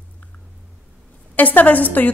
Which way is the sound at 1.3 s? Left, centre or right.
Left.